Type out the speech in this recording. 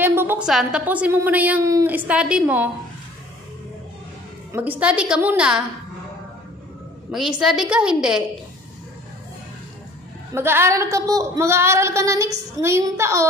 Yan bubuksan, tapusin mo muna yung study mo. Mag-study ka muna. Mag-study ka, hindi. Mag-aaral ka po, mag-aaral ka na next ngayong taon.